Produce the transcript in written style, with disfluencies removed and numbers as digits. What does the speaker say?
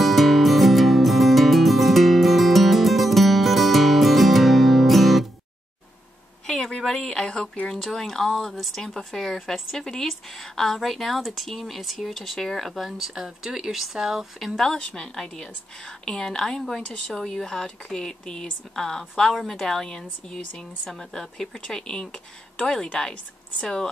Hey everybody, I hope you're enjoying all of the Stamp-A-Faire festivities. Right now the team is here to share a bunch of do-it-yourself embellishment ideas, and I am going to show you how to create these flower medallions using some of the Papertrey Ink doily dies. So